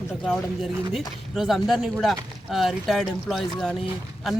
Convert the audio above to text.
రావడం జరిగింది. ఈరోజు అందరినీ కూడా రిటైర్డ్ ఎంప్లాయీస్ కానీ అన్ని.